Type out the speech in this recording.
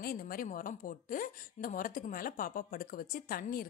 இந்த மாதிரி முறம் போட்டு இந்த முறத்துக்கு மேலே பாப்பா படுக்க வச்சு தண்ணி.